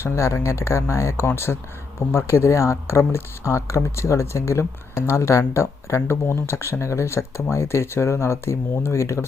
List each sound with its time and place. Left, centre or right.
0.0 s speech: left